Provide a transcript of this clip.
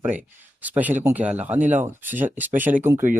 Especially kung kilala ka nila, especially kung curious.